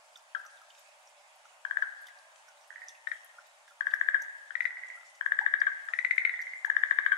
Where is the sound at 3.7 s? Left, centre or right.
Left.